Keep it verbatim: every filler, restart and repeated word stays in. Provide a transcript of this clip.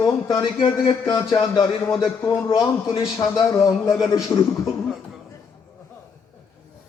কোন তারিখের থেকে কাঁচা দাড়ির মধ্যে কোন রং তুলি সাদা রং লাগানো শুরু করল।